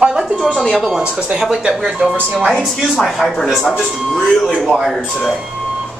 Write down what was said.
I like the doors on the other ones because they have like that weird Dover seal on I excuse my hyperness. I'm just really wired today.